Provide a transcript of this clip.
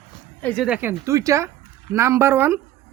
এই যে দেখেন দুইটা নাম্বার ওয়ান।